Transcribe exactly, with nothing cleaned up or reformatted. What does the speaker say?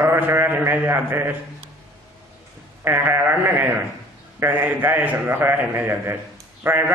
Dos horas y media, tres. En general menos, pero necesita eso, dos horas y media, tres. Pues.